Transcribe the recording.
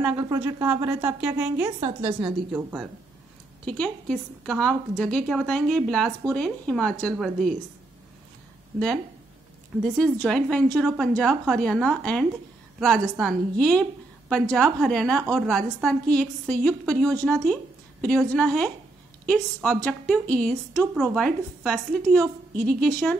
Nangal project कहाँ पर है? तो आप क्या कहेंगे? सतलज नदी के ऊपर। ठीक है, किस कहाँ जगह क्या बताएंगे? Bilaspur in Himachal Pradesh. Then this is joint venture of Punjab, Haryana and Rajasthan. ये पंजाब, हरियाणा और राजस्थान की एक संयुक्त परियोजना है। Its objective is to provide facility of irrigation.